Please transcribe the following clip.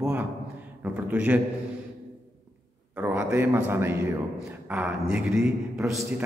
Boha? No protože rohatý je mazaný, že jo? A někdy prostě